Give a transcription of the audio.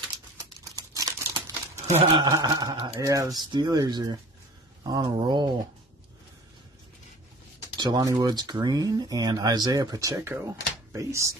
Yeah, the Steelers are on a roll. Jelani Woods green and Isiah Pacheco base.